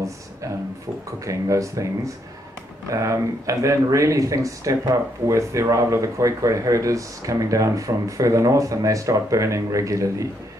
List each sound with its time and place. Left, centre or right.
1.2 s speech: right
2.9 s speech: right